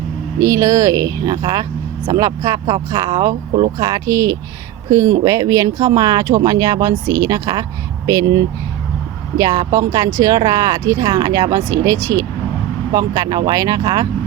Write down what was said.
นี่เลยนะคะสำหรับคราบขาวๆคุณลูกค้าที่เพิ่งแวะเวียนเข้ามาชมอัญญาบอนสีนะคะ เป็น ยาป้องกันเชื้อราที่ทางอัญญาบอนสีได้ฉีด ป้องกันเอาไว้นะคะ